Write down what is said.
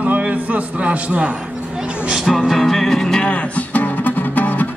Становится страшно что-то менять.